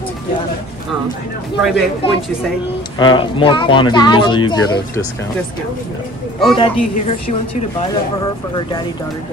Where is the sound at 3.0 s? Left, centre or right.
Centre.